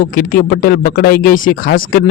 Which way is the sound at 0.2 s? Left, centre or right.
Left.